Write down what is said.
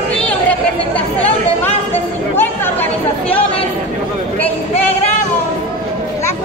En representación de más de 50 organizaciones que integramos la